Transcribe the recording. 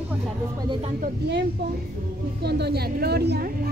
Encontrar después de tanto tiempo aquí con doña Gloria.